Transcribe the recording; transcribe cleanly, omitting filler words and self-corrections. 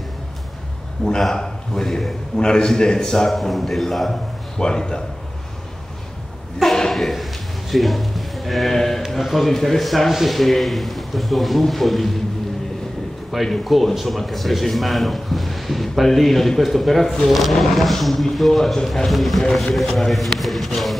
Una, come dire, una residenza con della qualità. Direi che Sì, una cosa interessante è che questo gruppo di poi NewCo, insomma, che ha preso in mano il pallino di questa operazione, da subito ha cercato di interagire con la rete di territorio.